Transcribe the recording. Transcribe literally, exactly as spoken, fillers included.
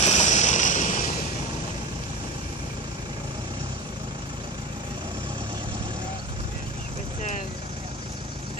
Aspetta.